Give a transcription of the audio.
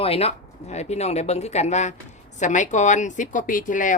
อยเนาะให้พี่น้องได้เบิ่งคือกันว่า สมัยก่อน10กว่าปีที่แล้ว